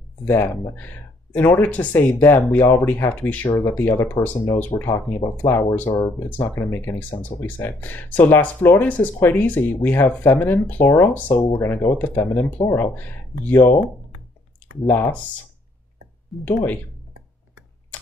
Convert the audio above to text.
Them. In order to say them, we already have to be sure that the other person knows we're talking about flowers, or it's not going to make any sense what we say. So las flores is quite easy. We have feminine plural, so we're going to go with the feminine plural. Yo las doy.